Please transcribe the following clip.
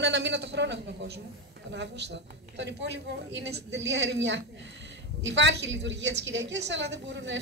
Ένα μήνα το χρόνο έχουμε κόσμο, τον Αύγουστο. Τον υπόλοιπο είναι στην τελεία ερημιά. Υπάρχει λειτουργία τις Κυριακές, αλλά δεν μπορούν να